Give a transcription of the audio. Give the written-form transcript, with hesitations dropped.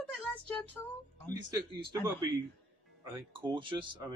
Bit less gentle. You still got to be, I think, cautious. I